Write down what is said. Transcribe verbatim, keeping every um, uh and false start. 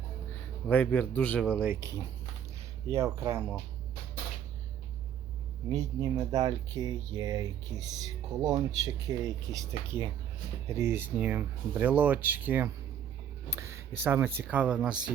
Вибір дуже великий. Є окремо мідні медальки, є якісь кулончики, якісь такі різні брелочки. І саме цікаве, у нас.